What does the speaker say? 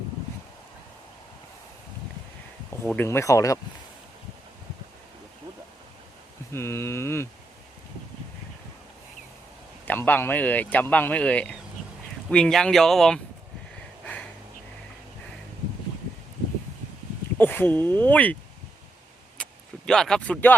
โอ้โหดึงไม่เข้าเลยครับ จำบ้างไหมเอ่ยจำบ้างไหมเอ่ย วิ่งอย่างเดียวครับผม โอ้โห สุดยอดครับสุดยอด